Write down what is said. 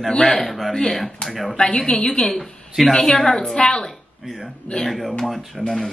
Not rapping about it. Yeah. I got what like you can hear her talent. Yeah, that nigga a munch or none of